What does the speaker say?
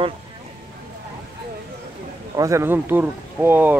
Vamos a hacernos un tour por